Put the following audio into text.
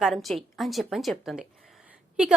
చెయ్యి అని చెప్పని చెప్తుంది. ఇక.